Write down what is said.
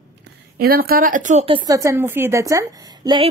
إذا قرأت قصة مفيدة. لعبت.